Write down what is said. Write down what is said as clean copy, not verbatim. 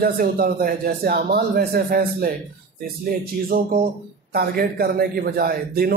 से उतरते हैं, जैसे अमाल वैसे फैसले। तो इसलिए चीज़ों को टारगेट करने की बजाय दिनों।